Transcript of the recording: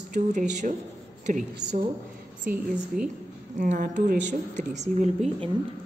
2 ratio 3. So C is be 2 ratio 3. C will be in.